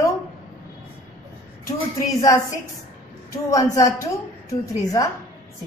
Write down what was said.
2 3s are 6, 2 1s are 2, 2 3s are 6.